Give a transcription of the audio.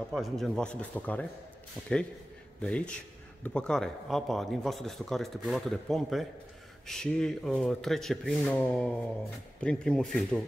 Apa ajunge în vasul de stocare, ok, de aici, după care apa din vasul de stocare este preluată de pompe și trece prin primul filtru.